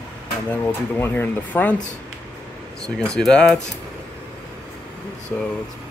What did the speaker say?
And then we'll do the one here in the front, so you can see that. So it's